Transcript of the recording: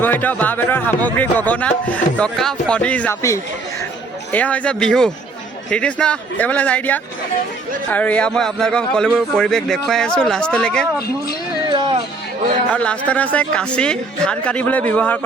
ব্যৱহৃত বাঁহ বেতৰ সামগ্ৰী, গগনা, টকা, ফণি, জাপি। এয়া হৈছে বিহু। শ্ৰীকৃষ্ণ, এইফালে যাই দিয়া। আৰু এয়া মই আপোনালোকক সকলোবোৰ পৰিৱেশ দেখুৱাই আছোঁ লাষ্টলৈকে। আৰু লাষ্টত আছে কাঁচি, ধান কাটিবলৈ ব্যৱহাৰ।